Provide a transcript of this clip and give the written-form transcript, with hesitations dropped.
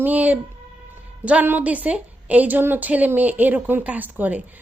মেয়ে জন্ম দিছে, এই জন্য ছেলে মেয়ে এরকম কাজ করে।